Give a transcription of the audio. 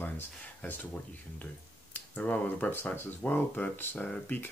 As to what you can do. There are other websites as well, but be